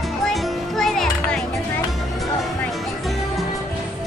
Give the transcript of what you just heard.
ถ้วยแบบใหม่นะคะออกใหม่